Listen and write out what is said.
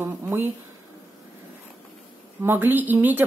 Мы могли иметь.